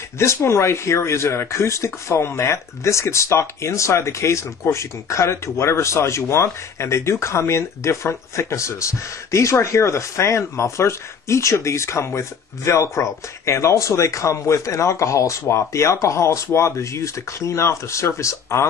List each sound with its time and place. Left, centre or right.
0.2 s speech: left